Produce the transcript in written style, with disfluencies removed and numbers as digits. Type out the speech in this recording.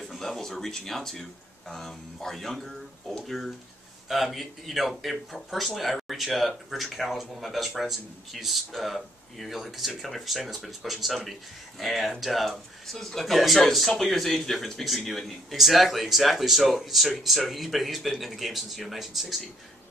Different levels are reaching out to are younger, older. Personally, I reach out. Richard Callan is one of my best friends, and he's he'll kill me for saying this, but he's pushing 70. And so a couple years age difference between you and he. Exactly. So he's been in the game since 1960.